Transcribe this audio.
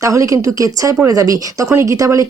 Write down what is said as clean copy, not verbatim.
তাহলে কিন্তু কেচ্ছায় পড়ে যাবি। তখনই গীতা বলে,